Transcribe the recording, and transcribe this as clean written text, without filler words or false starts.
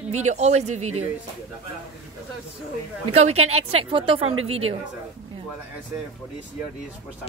Video, always do video. Video is good. Because we can extract photo from the video. Exactly. Well, like I say, for this year, this is first time.